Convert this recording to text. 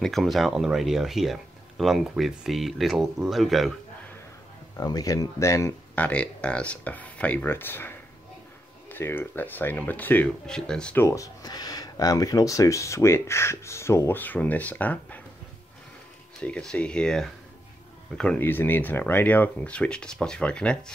And it comes out on the radio here, along with the little logo. And we can then add it as a favorite to, let's say, number 2, which it then stores. And we can also switch source from this app. So you can see here, we're currently using the internet radio. I can switch to Spotify Connect.